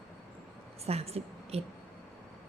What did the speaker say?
31